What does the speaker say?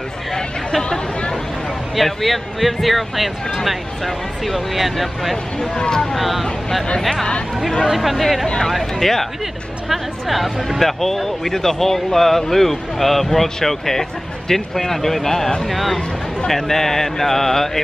Yeah, we have zero plans for tonight, so we'll see what we end up with. But for now, we had a really fun day at Epcot. Yeah. We did a ton of stuff. We did the whole loop of World Showcase. Didn't plan on doing that. No. And then a